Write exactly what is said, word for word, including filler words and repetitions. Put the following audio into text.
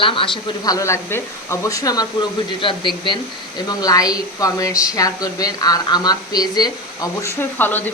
আশা করি ভালো লাগবে। অবশ্যই আমার পুরো ভিডিওটা দেখবেন এবং like, comment, share করবেন, আর আমার পেজে অবশ্যই ফলো দিবেন।